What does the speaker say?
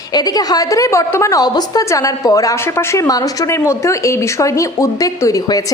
এদিকে হায়দারের বর্তমান অবস্থা জানার পর আশেপাশের মানুষজনের মধ্যেও এই বিষয় নিয়ে উদ্বেগ তৈরি হয়েছে।